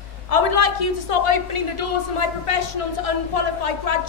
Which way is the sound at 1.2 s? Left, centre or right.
Left.